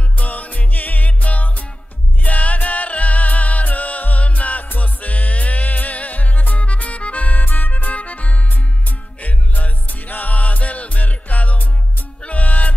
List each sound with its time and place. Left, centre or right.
0.2 s music: left